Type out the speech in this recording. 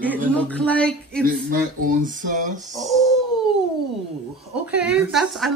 It look like it's my own sauce. Oh, okay. Yes. I